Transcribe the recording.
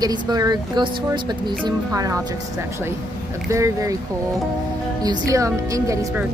Gettysburg Ghost Tours, but the Museum of Haunted Objects is actually a very, very cool museum in Gettysburg.